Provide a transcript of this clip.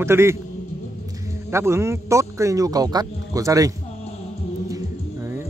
Đi đáp ứng tốt cái nhu cầu cắt của gia đình. Đấy.